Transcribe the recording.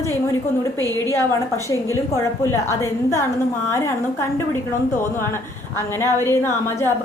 ചെയ്യുമ്പോൾ എനിക്കൊന്നുകൂടി പേടിയാവാണ്. പക്ഷെ എങ്കിലും കുഴപ്പമില്ല, അതെന്താണെന്നും ആരാണെന്നും കണ്ടുപിടിക്കണമെന്ന് തോന്നുവാണ്. അങ്ങനെ അവർ നാമജപ.